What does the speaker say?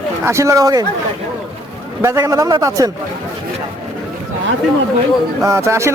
80 টাকা হবে। বেচা কেনা দাম না চাচ্ছেন? আচ্ছা, 80।